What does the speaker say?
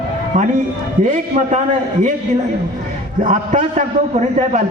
आणि एक मतानं एक दिला. आत्ताच सांगतो, प्रणितीताई.